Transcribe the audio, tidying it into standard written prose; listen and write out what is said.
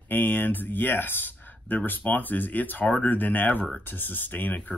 And yes, the response is it's harder than ever to sustain a career.